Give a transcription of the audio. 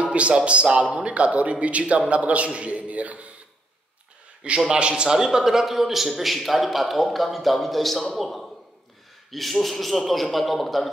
Писал псалмы, которые мы читаем на богослужениях. Еще наши цари Багратионы себе считали потомками Давида и Соломона. Иисус Христос тоже потомок Давида.